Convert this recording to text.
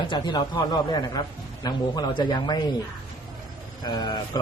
หลังจากที่เราทอดรอบแรกนะครับ หนังหมูของเราจะยังไม่ กร